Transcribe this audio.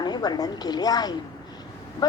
वर्णन केले आहे.